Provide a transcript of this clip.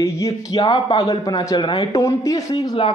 ये क्या पागलपना चल रहा है। 26 लाख।